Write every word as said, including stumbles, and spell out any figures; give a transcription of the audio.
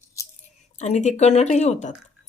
आणि ते कणटही होतात.